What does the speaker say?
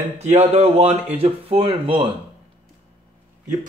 And the other one is full moon. You